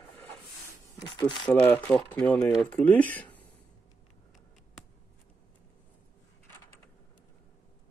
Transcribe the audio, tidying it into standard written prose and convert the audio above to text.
Ezt össze lehet rakni anélkül is.